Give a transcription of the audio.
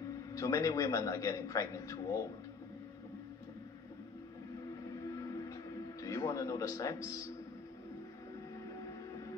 Too many women are getting pregnant too old. Do you want to know the sex?